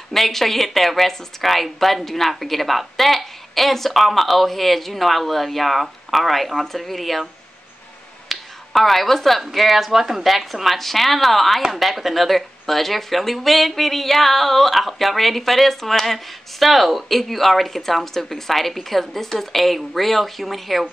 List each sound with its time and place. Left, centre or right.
0.1 s speech: centre
8.3 s finger snapping: centre
9.5 s speech: centre